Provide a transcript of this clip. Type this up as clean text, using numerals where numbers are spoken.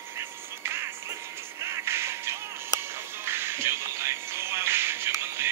Till the lights go out. Till my